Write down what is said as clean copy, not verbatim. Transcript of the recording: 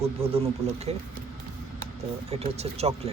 উদ্বোধন উপলক্ষে। তো এটা হচ্ছে চকলেট।